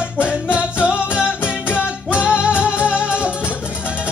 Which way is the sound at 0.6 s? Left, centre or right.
Right.